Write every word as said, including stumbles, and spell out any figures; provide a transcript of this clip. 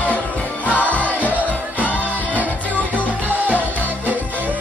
Higher, higher. Do you know?